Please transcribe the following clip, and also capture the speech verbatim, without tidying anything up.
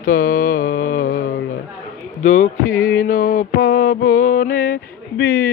তলা। দক্ষিণ পবনে।